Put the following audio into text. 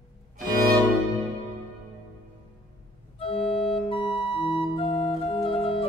(no speech)